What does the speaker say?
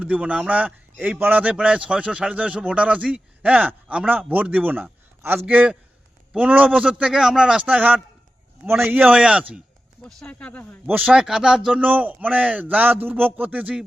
দিব না। আমরা এই পাড়াতে প্রায় 600 650 ভোটার আছি, হ্যাঁ, আমরা ভোট দিব না। আজকে 15 বছর থেকে আমরা রাস্তাঘাট মানে ইয়ে হয়ে আছি, বর্ষায় কাদার জন্য মানে যা দুর্ভোগ করতেছি।